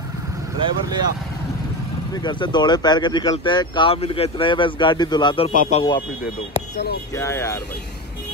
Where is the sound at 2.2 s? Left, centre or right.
Centre.